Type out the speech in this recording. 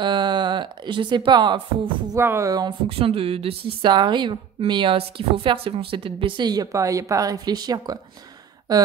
Je sais pas, faut voir en fonction de si ça arrive. Mais ce qu'il faut faire, c'est foncer tête baissée, il n'y a pas à réfléchir, quoi.